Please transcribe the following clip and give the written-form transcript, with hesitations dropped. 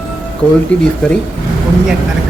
Quality beef curry, കുഞ്ഞൻ നല്ല.